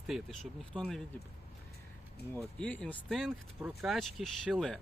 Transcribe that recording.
Щоб ніхто не відібрав. От. І інстинкт прокачки щелеп.